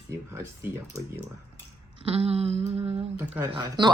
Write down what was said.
З'їв, а всі я поїла. Така, Ну,